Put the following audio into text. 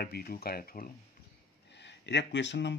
বিটো correct হ'ল। এতিয়া question number.